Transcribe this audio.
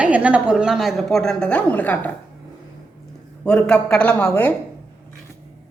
என்னென்ன பொருள்லாம் நான் இதில் போடுறேன்றதை உங்களுக்கு காட்டுறேன். 1 கப் கடலை மாவு.